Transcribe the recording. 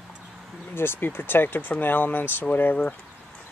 Just be protected from the elements or whatever.